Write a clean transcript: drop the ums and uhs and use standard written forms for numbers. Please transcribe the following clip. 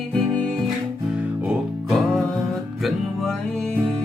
โอบกอดกันไว้